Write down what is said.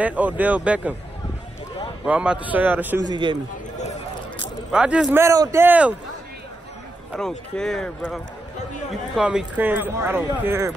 Met Odell Beckham. Bro, I'm about to show y'all the shoes he gave me. Bro, I just met Odell. I don't care, bro. You can call me cringe. I don't care.